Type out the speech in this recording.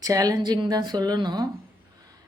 Challenging தான் சொல்லணும்.